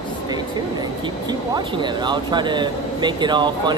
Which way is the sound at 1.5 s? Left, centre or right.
Centre.